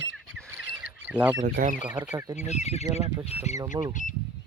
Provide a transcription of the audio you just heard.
એટલે આપણે ગામ હરખા કરી નાખીએ પહેલાં, પછી તમને મળું.